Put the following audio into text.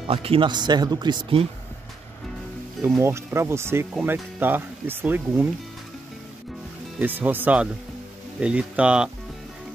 Aqui na Serra do Crispim, eu mostro para você como é que tá esse legume. Esse roçado, ele tá